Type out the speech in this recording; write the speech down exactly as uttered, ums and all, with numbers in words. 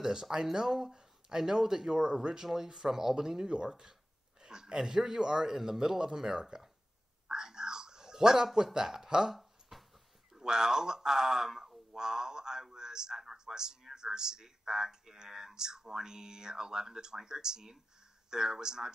This, I know, I know that you're originally from Albany, New York, and here you are in the middle of America. I know. What up with that, huh? Well, um, while I was at Northwestern University back in twenty eleven to twenty thirteen, there was an